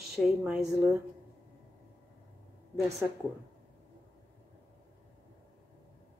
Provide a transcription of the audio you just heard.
Achei mais lã dessa cor.